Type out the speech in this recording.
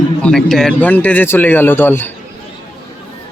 অনেকটা অ্যাডভান্টেজে চলে গেল দল।